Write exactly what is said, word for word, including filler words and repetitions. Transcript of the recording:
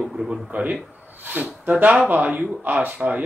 গ্রহণ করে, তদা বায়ু আশায়।